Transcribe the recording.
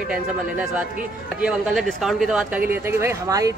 Tension मत लेना इस बात की। बाकी अब अंकल ने डिस्काउंट की तो बात कर ही लेते हैं कि भाई हमारी।